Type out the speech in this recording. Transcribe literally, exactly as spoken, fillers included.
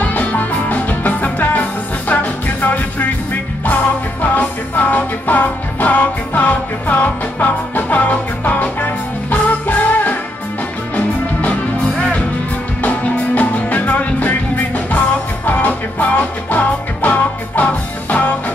But sometimes, sometimes, you know you treat me funky, funky, funky, funky, funky, funky, funky, funky, funky, funky, funky. Yeah. You know you treat me funky, funky, funky, funky, funky, funky, funky.